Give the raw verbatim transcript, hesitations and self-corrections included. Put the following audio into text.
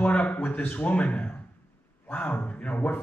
Caught up with this woman now. Wow, you know, what